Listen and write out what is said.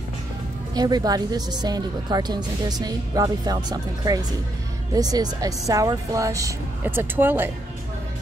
Hey everybody, this is Sandy with Cartoons and Disney. Robbie found something crazy. This is a sour flush. It's a toilet.